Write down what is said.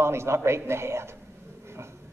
He's not right in the head.